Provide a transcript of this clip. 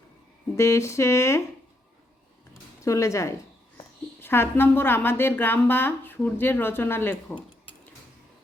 দেশে চলে যায়। 7 নম্বর, আমাদের গ্রাম বা সূর্যের রচনা লেখো।